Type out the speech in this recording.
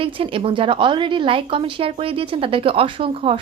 দেখছেন এবং যারা already like, comment, share করে দিয়েছেন তাদেরকে অসংখ্য।